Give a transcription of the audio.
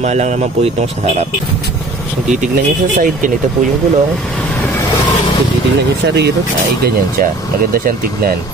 Lang naman po itong sa harap. Kung titignan nyo sa side, ganito po yung gulong. Kung titignan nyo sa rear, ay ganyan siya. Maganda siyang tignan.